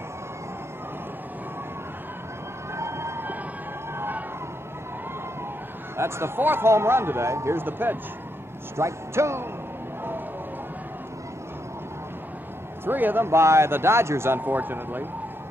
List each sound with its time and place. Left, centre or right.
2.7 s train: right
5.9 s speech: right
8.7 s speech: right
12.8 s speech: right